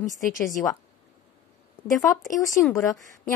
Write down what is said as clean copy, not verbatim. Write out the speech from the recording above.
Îmi strice ziua. De fapt, eu singură.